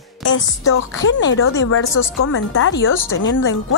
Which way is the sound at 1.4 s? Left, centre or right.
Left.